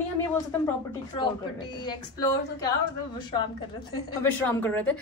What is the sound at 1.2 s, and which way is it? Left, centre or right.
A woman's voice, centre.